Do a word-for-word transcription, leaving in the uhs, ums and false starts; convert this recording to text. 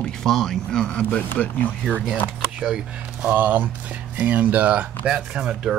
Be fine, uh, but but you know, here again to show you, um, and uh, that's kind of dirty.